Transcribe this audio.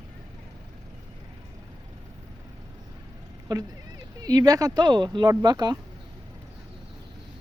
ই বেঁকা তো, লট বাঁকা।